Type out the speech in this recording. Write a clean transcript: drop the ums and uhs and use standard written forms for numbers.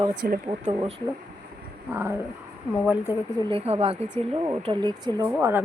ছেলে পড়তে বসলো, আর মোবাইল থেকে কিছু লেখা বাকি ছিল, ওটা লিখছিল আর।